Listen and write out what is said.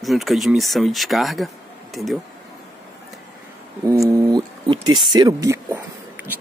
Junto com a admissão e descarga, entendeu? O terceiro bico de